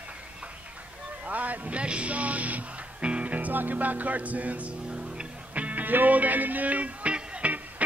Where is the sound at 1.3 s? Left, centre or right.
Right.